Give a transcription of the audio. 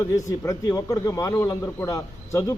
చేసి ప్రతి ఒక్కరికి మానవులందరూ కూడా చదువు.